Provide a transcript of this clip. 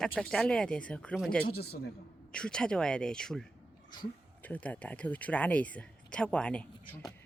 딱딱 잘라야 돼서. 그러면 이제 못 찾았어 내가. 줄 찾아와야 돼. 줄. 줄? 저다 저기 줄 안에 있어. 차고 안에. 줄?